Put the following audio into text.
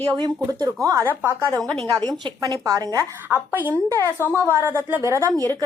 வீடியோவையும் கொடுத்துருக்கோம். அதை பார்க்காதவங்க நீங்கள் அதையும் செக் பண்ணி பாருங்க. அப்போ இந்த சோமவாரத்தில் விரதம் இருக்கிற